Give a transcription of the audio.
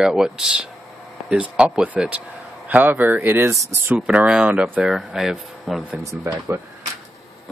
Out what is up with it. However, it is swooping around up there. I have one of the things in the back, but.